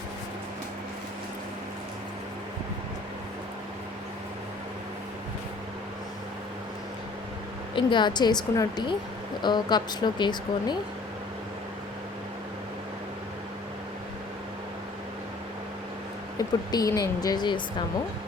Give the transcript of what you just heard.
ఇంకా చేసుకున్న టీ కప్స్లోకి వేసుకొని ఇప్పుడు టీని ఎంజాయ్ చేస్తాము.